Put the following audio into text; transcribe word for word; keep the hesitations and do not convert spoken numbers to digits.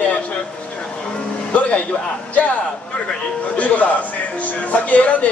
どれがいい？あ、じゃあ、どれがいい？ゆうこさん、先選んで。